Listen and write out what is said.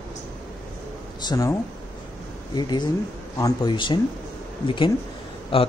So now it is in on position. We can